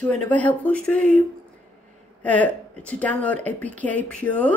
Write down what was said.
To another helpful stream. To download APKPure.